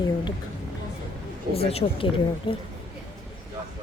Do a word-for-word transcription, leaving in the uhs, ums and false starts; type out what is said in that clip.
Yiyorduk. Bize çok geliyordu.